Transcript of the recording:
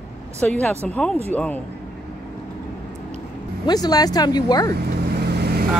So you have some homes you own. When's the last time you worked?